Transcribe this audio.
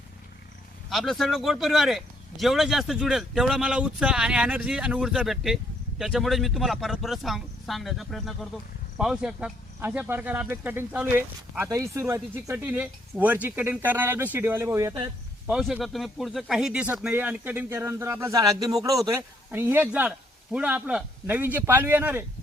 आपलं सगळं गोड परिवार आहे. जेवढं जास्त जुळेल तेवढा मला उत्साह आणि एनर्जी आणि ऊर्जा भेटते. त्याच्यामुळे मी तुम्हाला परत परत सांगण्याचा प्रयत्न करतो. पाहू शकतात, अशा प्रकारे आपले कटिंग चालू आहे. आता ही सुरुवातीची कटिंग आहे. वरची कटिंग करणारे आपले शिडीवाले भाऊ येत आहेत. पाहू शकता तुम्ही, पुढचं काही दिसत नाही आणि कटिंग केल्यानंतर आपलं झाड अगदी मोकळं होतोय. आणि हेच झाड पुढं आपलं नवीन जे पालवी येणार आहे.